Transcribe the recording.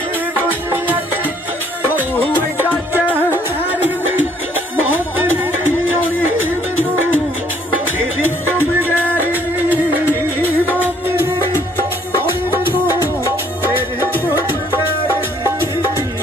دنیا چ ہوؤ ایڈا زہر نی، موت وی نہیں آؤنی مینوں تیرے توں بغیر نی، موت وی نہیں آؤنی مینوں تیرے توں بغیر نی۔